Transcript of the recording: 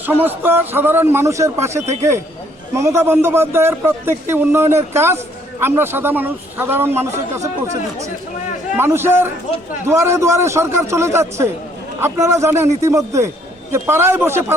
সমস্ত সাধারণ মানুষের পাশে থেকে মমতা বন্দ্যোপাধ্যায়ের প্রত্যেকটি উন্নয়নের কাজ আমরা সাধারণ মানুষের কাছে পৌঁছে দিচ্ছি। মানুষের দুয়ারে দুয়ারে সরকার চলে যাচ্ছে। আপনারা জানেন ইতিমধ্যে যে পাড়ায় বসে।